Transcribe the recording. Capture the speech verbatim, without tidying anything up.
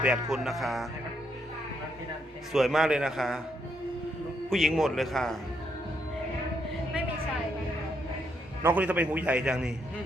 แปดคนนะคะ สวยมากเลยนะคะ ผู้หญิงหมดเลยค่ะ ไม่มีชาย น้องคนนี้ทำไมหูใหญ่จังนี่